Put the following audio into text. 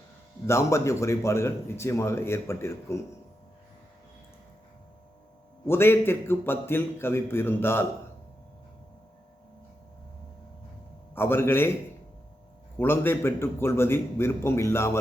தாம்பத்திய குறைபாடுகள் நிச்சயமாக ஏற்பட்டிருக்கும். உதயத்திற்கு 10இல் கவிப்பு இருந்தால் அவர்களே குழந்தை பெற்றுக்கொள்வதில் விருப்பம் இல்லாமல்.